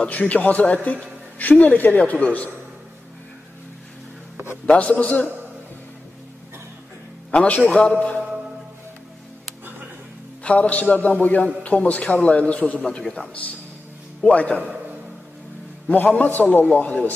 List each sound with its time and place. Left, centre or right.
0.0 s a man's voice: left
4.6 s a man's voice: left
7.2 s a man's voice: left
10.4 s a man's voice: left
12.8 s a man's voice: centre
14.6 s a sound: right
15.9 s a man's voice: left